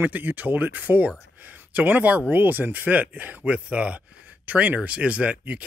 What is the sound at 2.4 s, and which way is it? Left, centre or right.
Speech, right.